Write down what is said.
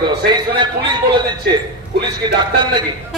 সেই শুনে পুলিশ বলে দিচ্ছে, পুলিশ কি ডাক্তার নাকি?